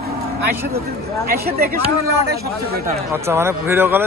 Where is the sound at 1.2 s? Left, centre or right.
Right.